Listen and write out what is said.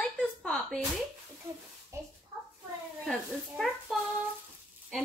Like this pop, baby? Because it's purple. Because it's purple. And